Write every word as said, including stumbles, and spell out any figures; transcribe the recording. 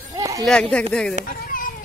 দেখ দেখ দেখ দেখ।